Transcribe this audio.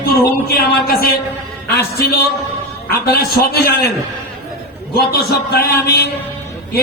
হুমকি আমার কাছে আসছিল, আপনারা সবই জানেন। গত সপ্তাহে আমি।